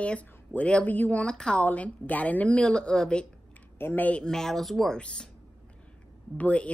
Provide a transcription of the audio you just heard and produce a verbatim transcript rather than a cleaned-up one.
Ass, whatever you want to call him, got in the middle of it and made matters worse. But